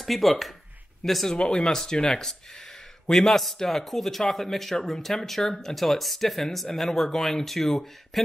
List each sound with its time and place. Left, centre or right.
0.0 s speech: centre
1.3 s speech: centre